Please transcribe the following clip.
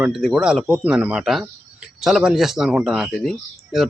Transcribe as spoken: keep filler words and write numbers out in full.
కూడా అలా పోతుందన్నమాట. చాలా పని చేస్తుంది అనుకుంటా నాకు ఇది. ఏదో.